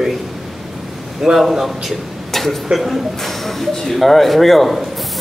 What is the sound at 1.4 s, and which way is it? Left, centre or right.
Speech, centre.